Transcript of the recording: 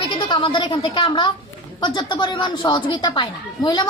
কিন্তু আমাদের এখান থেকে আমরা পর্যাপ্ত পরিমাণ সহযোগিতা পাই না। মহিলা।